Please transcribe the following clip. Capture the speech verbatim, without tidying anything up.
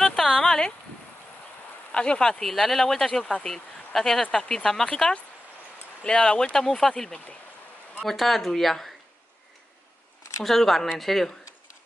No está nada mal, ¿eh? Ha sido fácil, darle la vuelta ha sido fácil. Gracias a estas pinzas mágicas le he dado la vuelta muy fácilmente. ¿Cómo está la tuya? ¿Cómo está tu carne, en serio?